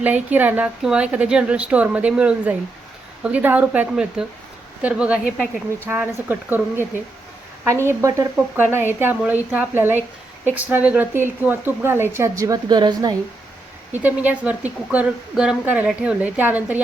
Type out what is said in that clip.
कुठल्याही किराणा किंवा एखाद्या जनरल स्टोअरमध्ये मिळून जाईल. अगदी 10 रुपयात मिळतं. तर बघा, हे पॅकेट मी छान असं कट करून घेते आणि हे बटर पॉपकॉर्न आहे, त्यामुळं इथं आपल्याला एक एक्स्ट्रा वेगळं तेल किंवा तूप घालायची अजिबात गरज नाही. इथे मी गॅसवरती कुकर गरम करायला ठेवलं आहे. त्यानंतर.